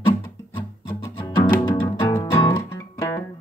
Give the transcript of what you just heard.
(no speech)